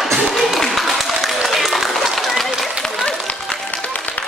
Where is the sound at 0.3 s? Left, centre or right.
Centre.